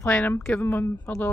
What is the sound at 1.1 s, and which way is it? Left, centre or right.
Speech, left.